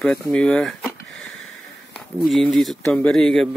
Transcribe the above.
Mivel úgy indítottam be régebben,